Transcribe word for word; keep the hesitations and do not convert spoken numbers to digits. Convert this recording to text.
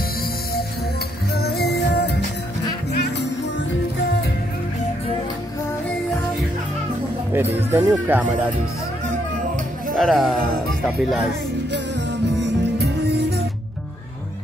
Vedi, it's the new camera this. Guarda, stabilize.